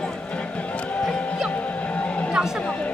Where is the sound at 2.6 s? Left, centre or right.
Left.